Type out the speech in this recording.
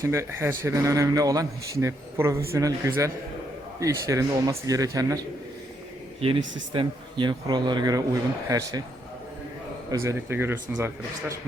Şimdi her şeyden önemli olan, şimdi profesyonel güzel bir iş yerinde olması gerekenler. Yeni sistem, yeni kurallara göre uygun her şey. Özellikle görüyorsunuz arkadaşlar.